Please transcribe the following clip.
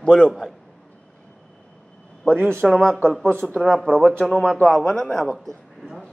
બોલો ભાઈ, પર્યુષણમાં કલ્પસૂત્રના પ્રવચનોમાં તો આવવાના ને આ વખતે?